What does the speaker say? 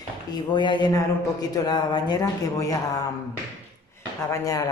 Y voy a llenar un poquito la bañera, que voy a bañar a la